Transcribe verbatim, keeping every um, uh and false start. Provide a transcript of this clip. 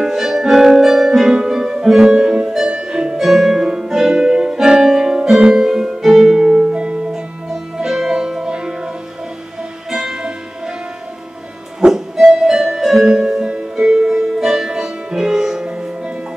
(no speech)